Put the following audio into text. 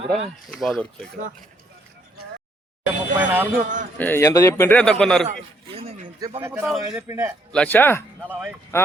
కూడా బాగా దొరుకుతాయి ఇక్కడ. 34. ఎంత చెప్పిండ్రు, ఎంత కొన్నారు? లక్ష?